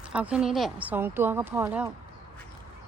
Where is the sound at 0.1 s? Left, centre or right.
Centre.